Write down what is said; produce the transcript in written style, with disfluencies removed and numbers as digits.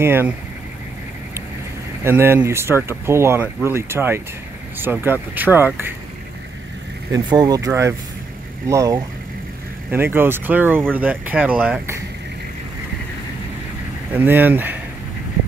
Can, and then you start to pull on it really tight. So I've got the truck in four-wheel drive low, and it goes clear over to that Cadillac, and then